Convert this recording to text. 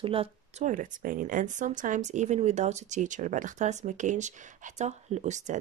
ولا toilet باينين، and sometimes even without a teacher، بعض الخطرات ما كاينش حتى الأستاذ.